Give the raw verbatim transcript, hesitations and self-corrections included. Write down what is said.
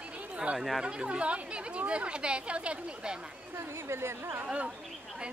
Ở nhà đừng đi. Đi với chị lại về theo xe chú Nghị về mà. Theo chú Nghị về liền hả? Ừ.